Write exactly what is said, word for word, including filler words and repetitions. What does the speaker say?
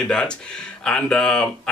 That and um,